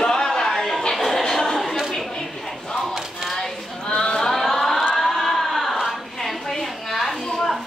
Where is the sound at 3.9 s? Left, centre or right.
Centre.